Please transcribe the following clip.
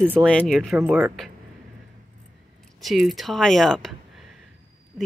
His lanyard from work to tie up.